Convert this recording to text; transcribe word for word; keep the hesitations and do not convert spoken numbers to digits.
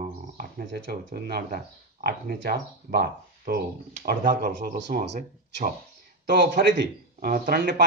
આઠ ને છ ચૌદ, ચૌદના અડધા, આઠ ને ચાર બાર, તો અડધા કરશો તો શું આવશે? છ. તો ફરીથી ત્રણ ને પાંચ.